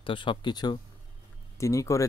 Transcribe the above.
তো সব কিছু তিনি করে।